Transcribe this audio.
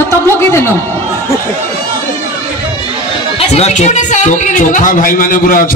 ତମ ଲଗେଇଦେଲ। ପୁରା ଚୋଖା ଭାଇମାନେ ପୁରା।